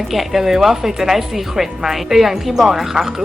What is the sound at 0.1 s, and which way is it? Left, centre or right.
Speech, centre.